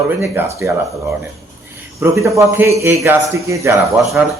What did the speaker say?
পারবেন যে গাছটি আলাদা ধরনের। প্রকৃতপক্ষে এই গাছটিকে যারা বসান